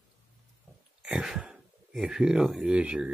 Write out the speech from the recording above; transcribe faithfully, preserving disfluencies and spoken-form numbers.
If, if you don't use your